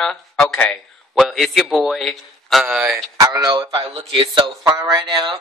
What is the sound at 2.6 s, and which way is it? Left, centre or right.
Speech, centre.